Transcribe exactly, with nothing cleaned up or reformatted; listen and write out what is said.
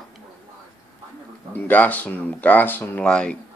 Got some, got some like.